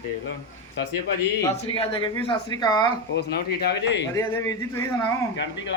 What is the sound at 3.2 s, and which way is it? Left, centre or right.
Speech, left.